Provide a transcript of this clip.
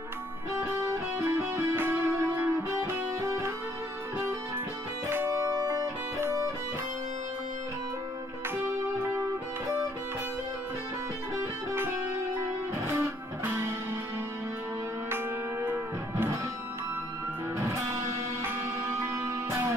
(no speech)